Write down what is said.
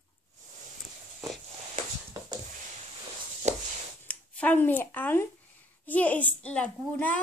Fangen wir an. Hier ist Laguna.